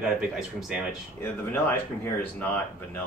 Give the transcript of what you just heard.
Got a big ice cream sandwich. Yeah, the vanilla ice cream here is not vanilla.